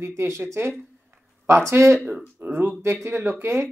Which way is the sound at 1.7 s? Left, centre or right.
Right.